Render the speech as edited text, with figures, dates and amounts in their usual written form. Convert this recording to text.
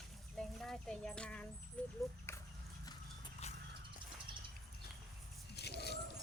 แรงได้แต่อย่านานรีบลุก